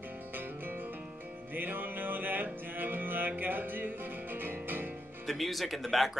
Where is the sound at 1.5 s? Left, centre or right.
Right.